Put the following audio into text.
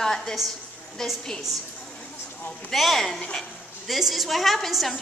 Got this piece. Then, this is what happens sometimes.